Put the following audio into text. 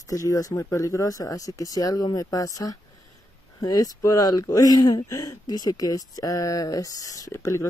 Este río es muy peligroso, así que si algo me pasa, es por algo. Dice que es peligroso.